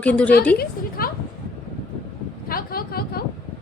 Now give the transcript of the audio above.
কিন্তু রেডি। তুমি খাও খাও খাও খাও খাও।